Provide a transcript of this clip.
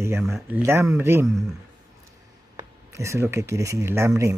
Se llama Lamrim. Eso es lo que quiere decir Lamrim.